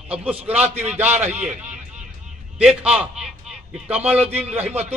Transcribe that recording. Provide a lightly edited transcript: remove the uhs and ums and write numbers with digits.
अब मुस्कुराती हुई जा रही है। देखा कि कमालुद्दीन रहमत।